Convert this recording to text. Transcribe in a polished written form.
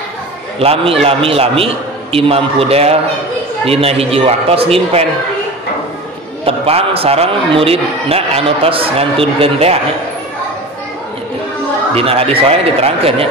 Lami lami lami Imam Fudail dina hiji waktos ngimpen tepang sareng muridna anu tos ngantunkeun teh. Dina hadis wae diterangkeun nya.